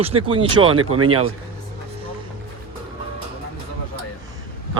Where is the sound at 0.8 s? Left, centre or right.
Right.